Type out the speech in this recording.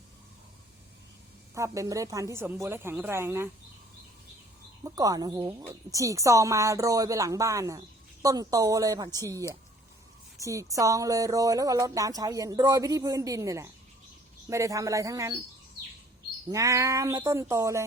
ถ้าเป็นเมล็ดพันธุ์ที่สมบูรณ์และแข็งแรงนะ เมื่อก่อนโอ้โหฉีกซองมาโรยไปหลังบ้านน่ะ ต้นโตเลยผักชีอ่ะ ฉีกซองเลยโรยแล้วก็รดน้ำเช้าเย็นโรยไปที่พื้นดินนี่แหละ ไม่ได้ทำอะไรทั้งนั้น งามมาต้นโตเลย